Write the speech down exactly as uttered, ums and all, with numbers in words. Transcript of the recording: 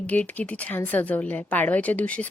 Gate किती छान सजवलंय. पाडव्याच्या दिवशी.